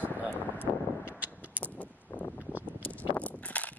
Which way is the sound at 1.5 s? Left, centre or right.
Left.